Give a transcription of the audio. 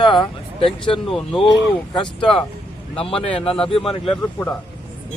ಟೆನ್ಷನ್ನು, ನೋವು, ಕಷ್ಟ ನಮ್ಮನೆ ನನ್ನ ಅಭಿಮಾನಿಗಳೆಲ್ಲರೂ ಕೂಡ.